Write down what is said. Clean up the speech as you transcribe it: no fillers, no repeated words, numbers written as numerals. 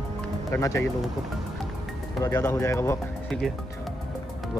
करना चाहिए लोगों को, थोड़ा ज़्यादा हो जाएगा वॉक, इसीलिए।